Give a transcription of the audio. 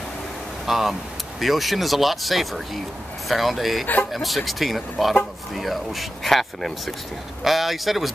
The ocean is a lot safer. He found an M16 at the bottom of the ocean. Half an M16. He said it was